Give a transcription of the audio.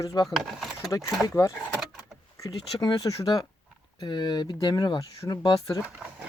Bakın şurada küllük var. Küllük çıkmıyorsa şurada bir demiri var. Şunu bastırıp.